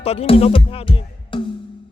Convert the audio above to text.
ตอนที่มีน้องต้นข้าวนี่เอง